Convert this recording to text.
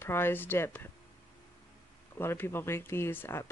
Surprise dip. A lot of people make these at